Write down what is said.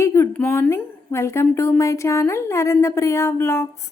Good morning, welcome to my channel Narendra Priya vlogs.